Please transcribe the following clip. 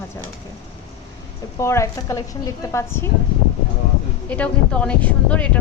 ওকে। এরপর একটা কালেকশন দেখতে পাচ্ছি, এটাও কিন্তু অনেক সুন্দর। এটার